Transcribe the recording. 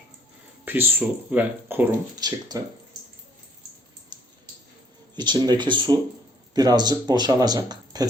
Pis su ve kurum çıktı. İçindeki su birazcık boşalacak.